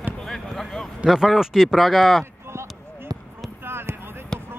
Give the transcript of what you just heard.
Devo fare lo skip, raga.